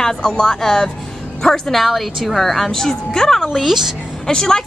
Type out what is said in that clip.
Has a lot of personality to her. She's good on a leash, and she likes